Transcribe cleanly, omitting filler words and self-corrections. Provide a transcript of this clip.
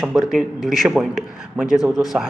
100 ते 150 पॉईंट म्हणजे जवळजवळ 6.